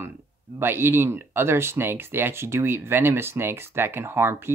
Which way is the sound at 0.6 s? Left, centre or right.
Right.